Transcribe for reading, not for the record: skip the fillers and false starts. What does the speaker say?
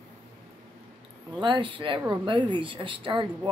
The last several movies I started